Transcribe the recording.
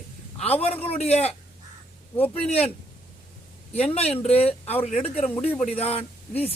அவர்களுடைய ஒப்பீனியன் என்ன என்று அவர்கள் எடுக்கிற முடிவுபடிதான்.